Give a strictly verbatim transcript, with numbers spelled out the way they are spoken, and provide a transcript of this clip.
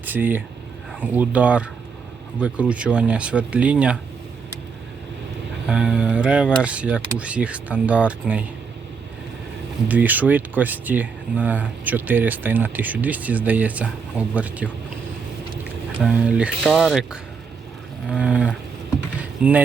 Ці удар, викручування, свердління. Е, Реверс, як у всіх, стандартний. Дві швидкості на чотириста і на тисячу двісті, здається, обертів. Е, Ліхтарик. Е, Не.